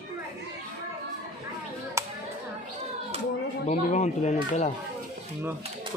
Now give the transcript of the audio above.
Bomb ibá hontú loi bela?